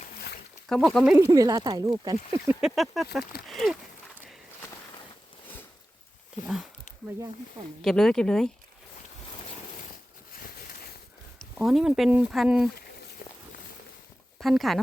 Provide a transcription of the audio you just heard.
เขาบอกก็ไม่มีเวลาถ่ายรูปกัน เก็บเอา มาย่างให้ก่อนนะ เก็บเลยเก็บเลย อ๋อ นี่มันเป็นพันธุ์ขาน้ำ